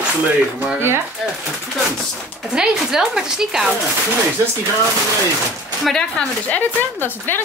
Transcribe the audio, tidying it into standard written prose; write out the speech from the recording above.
Gelegen, maar ja. Echt gekwetst. Het regent wel, maar het is niet koud. Ja, nee, 16 graden regen. Maar daar gaan we dus editen. Dat is het werk.